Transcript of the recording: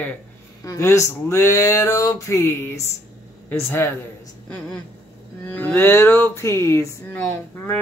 This little piece is Heather's. Mm-mm. No. Little piece. No.